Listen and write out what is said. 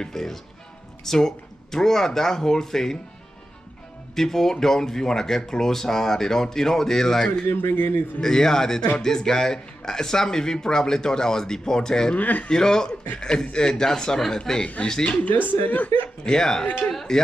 Things. So throughout that whole thing, people don't even want to get closer. They don't, they like. They didn't bring anything. Yeah, they thought this guy, some even probably thought I was deported, that sort of a thing, you see? Just said. Yeah.